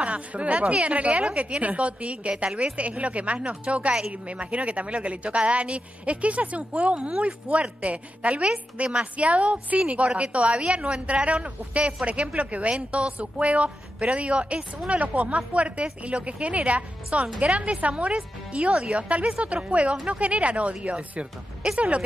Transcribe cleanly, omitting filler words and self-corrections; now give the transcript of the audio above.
Santi, en realidad lo que tiene Coti, que tal vez es lo que más nos choca, y me imagino que también lo que le choca a Dani, es que ella hace un juego muy fuerte, tal vez demasiado cínico, porque todavía no entraron ustedes, por ejemplo, que ven todo su juego, pero digo, es uno de los juegos más fuertes y lo que genera son grandes amores y odios. Tal vez otros juegos no generan odio. Es cierto. Eso es lo que